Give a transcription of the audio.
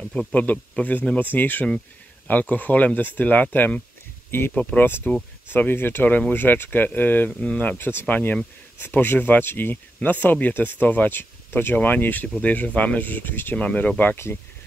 Powiedzmy mocniejszym alkoholem, destylatem i po prostu sobie wieczorem łyżeczkę przed spaniem spożywać i na sobie testować to działanie, jeśli podejrzewamy, że rzeczywiście mamy robaki.